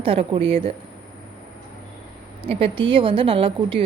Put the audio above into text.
தரக்கூடியது. இப்போ தீயை வந்து நல்லா கூட்டி.